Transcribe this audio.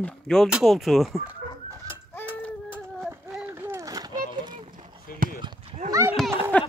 Yolcu koltuğu. Sürüyor.